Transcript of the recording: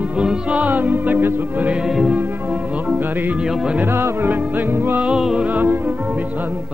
Punzante que sufrí, dos cariños venerables tengo ahora, mi santa.